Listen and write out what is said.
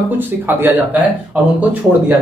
कुछ सिखा दिया जाता है और उनको छोड़ दिया।